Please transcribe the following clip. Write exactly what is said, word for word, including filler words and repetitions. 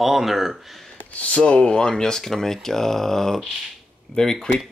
Honor. So I'm just gonna make a very quick.